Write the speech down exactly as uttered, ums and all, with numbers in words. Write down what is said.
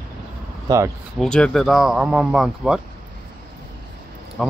Так, бул жерде дагы Аман банк бар.